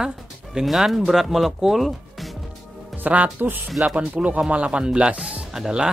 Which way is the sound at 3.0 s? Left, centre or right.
Right.